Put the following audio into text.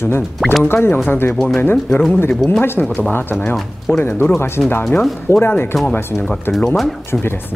이전까지 영상들 보면은 여러분들이 못 마시는 것도 많았잖아요. 올해는 노력하신다면 올해 안에 경험할 수 있는 것들로만 준비를 했습니다.